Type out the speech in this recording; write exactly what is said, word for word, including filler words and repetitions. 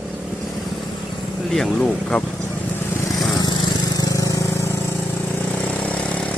เลี้ยงลูกครับ อ่า